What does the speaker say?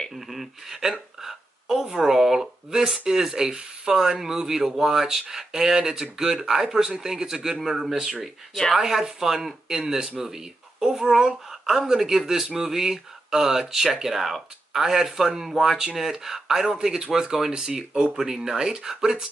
And overall, this is a fun movie to watch, and it's a good, I personally think it's a good murder mystery. So I had fun in this movie. Overall, I'm going to give this movie a check it out. I had fun watching it. I don't think it's worth going to see opening night, but it's